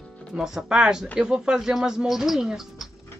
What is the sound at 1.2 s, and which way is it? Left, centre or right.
Music, centre.